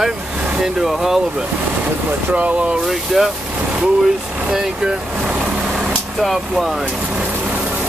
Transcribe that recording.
Into a halibut. With my trawl all rigged up, buoys, anchor, top line.